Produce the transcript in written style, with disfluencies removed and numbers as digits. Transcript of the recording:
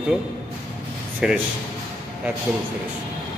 Fresh, একদম fresh.